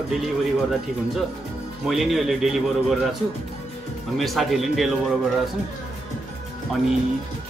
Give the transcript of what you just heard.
Delivery गर्दा ठिक हुन्छ। मैले नि अहिले डेलिभरी गरिरहेको छु, अनि मेरो साथीहरूले पनि डेलिभरी गरिरहेको छन्। अनि।